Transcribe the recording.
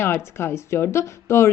artı K istiyordu. Doğru.